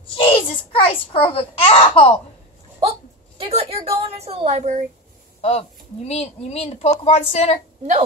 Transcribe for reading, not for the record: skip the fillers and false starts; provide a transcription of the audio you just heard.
Jesus Christ, Croagunk. Ow! Well, Diglett, you're going into the library. Oh, you mean the Pokemon Center? No.